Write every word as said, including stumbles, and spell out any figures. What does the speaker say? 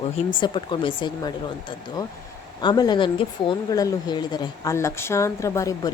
ಹಿಂಸೆ ಪಟ್ಕೊಂಡು ಮೆಸೇಜ್ ಮಾಡಿರುವಂಥದ್ದು. ಆಮೇಲೆ ನನಗೆ ಫೋನ್ಗಳಲ್ಲೂ ಹೇಳಿದ್ದಾರೆ, ಆ ಲಕ್ಷಾಂತರ ಬಾರಿ ಬರೀ.